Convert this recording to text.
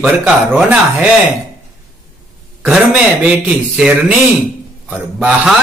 भर का रोना है. घर में बैठी शेरनी और बाहर।